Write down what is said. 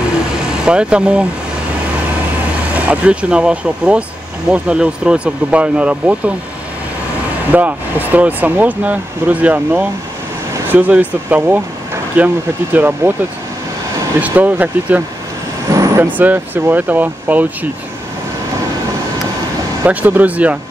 Поэтому отвечу на ваш вопрос, можно ли устроиться в Дубае на работу. Да, устроиться можно, друзья, но все зависит от того, кем вы хотите работать и что вы хотите в конце всего этого получить. Так что, друзья,